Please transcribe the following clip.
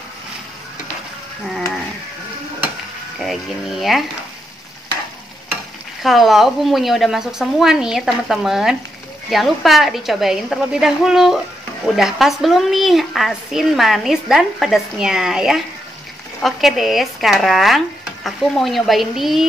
Nah, kayak gini ya. Kalau bumbunya udah masuk semua nih teman-teman, jangan lupa dicobain terlebih dahulu. Udah pas belum nih asin, manis, dan pedasnya ya. Oke deh, sekarang aku mau nyobain di